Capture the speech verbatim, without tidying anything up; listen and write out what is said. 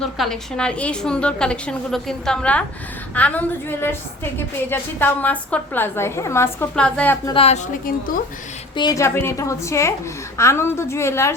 Collection. আর এই সুন্দর কালেকশনগুলো কিন্তু আমরা আনন্দ জুয়েলার্স থেকে পেয়ে যাচ্ছি, তাও মাস্কট প্লাজায়। হ্যাঁ, মাস্কট প্লাজায় আপনারা আসলে কিন্তু পেয়ে যাবেন। এটা হচ্ছে আনন্দ জুয়েলার্স।